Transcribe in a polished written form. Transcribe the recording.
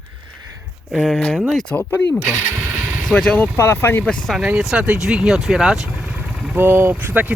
No i co? Odpalimy go. Słuchajcie, on odpala fajnie bez ssania, nie trzeba tej dźwigni otwierać, bo przy takiej